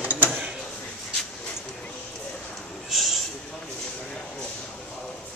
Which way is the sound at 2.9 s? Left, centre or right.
Centre.